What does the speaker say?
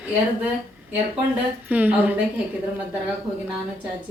ಎರ್ದು ಎರ್ಕೊಂಡು ಅವ್ರ ಉಡಕ್ಕೆ ಹಾಕಿದ್ರು. ಮತ್ತೆ ದರ್ಗಾಕ್ ಹೋಗಿ ನಾನು ಚಾಚಿ.